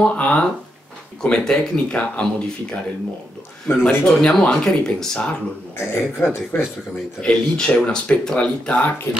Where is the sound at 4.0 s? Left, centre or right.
Centre.